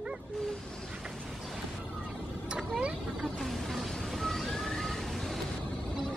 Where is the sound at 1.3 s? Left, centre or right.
Centre.